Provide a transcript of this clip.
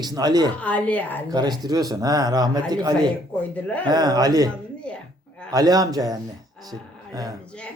Ali. Ali, Ali. Karıştırıyorsun. Ha, rahmetlik Ali. Ali Faik koydular. He, Ali. Onun adını ya. Ali amca yani. Ali amca.